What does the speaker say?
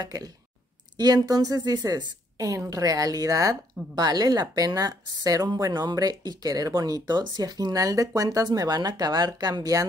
Aquel. Y entonces dices, ¿en realidad vale la pena ser un buen hombre y querer bonito si a final de cuentas me van a acabar cambiando?